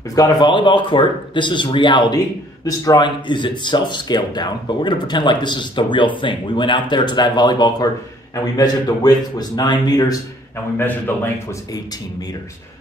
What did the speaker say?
We've got a volleyball court. This is reality. This drawing is itself scaled down, but we're going to pretend like this is the real thing. We went out there to that volleyball court and we measured the width was 9 meters and we measured the length was 18 meters.